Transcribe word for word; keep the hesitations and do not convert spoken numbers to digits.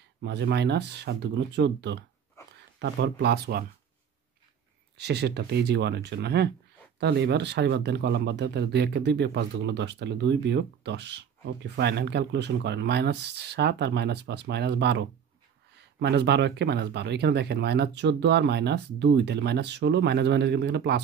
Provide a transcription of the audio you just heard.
মাঝে মাইনাস সাত দুগুণ চোদ্দো, তারপর প্লাস ওয়ান শেষেরটাতে এই যে ওয়ানের জন্য। হ্যাঁ, তাহলে এবার সারি বাদ দেন, কলাম বাদ দেন, তাহলে দুই একে দুই বিয়োগ পাঁচ দুগুণ দশ, তাহলে দুই বিয়োগ দশ। Okay fine, and calculation করেন, মাইনাস সাত আর মাইনাস পাঁচ মাইনাস বারো, মাইনাস বারো একে মাইনাস বারো। এখানে দেখেন মাইনাস চোদ্দো আর মাইনাস দুই, তাহলে মাইনাস ষোলো, মাইনাস মাইনাস কিন্তু এখানে প্লাস।